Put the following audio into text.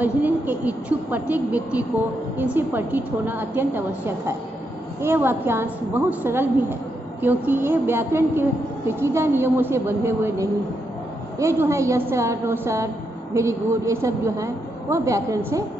समझने के इच्छुक प्रत्येक व्यक्ति को इनसे परिचित होना अत्यंत आवश्यक है। ये वाक्यांश बहुत सरल भी है, क्योंकि ये व्याकरण के पेचीदा नियमों से बंधे हुए नहीं हैं। ये जो है yes sir, no sir, very good, ये सब जो है वह व्याकरण से।